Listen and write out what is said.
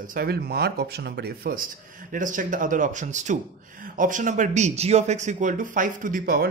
So I will mark option number A first. Let us check the other options too. Option number B, g of x equal to 5 to the power